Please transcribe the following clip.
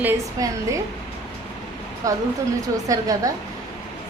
లేచిపోయింది, కదులుతుంది చూసారు కదా.